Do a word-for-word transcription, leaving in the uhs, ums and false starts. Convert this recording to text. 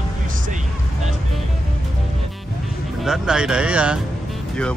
Mình đến đây để uh, vừa.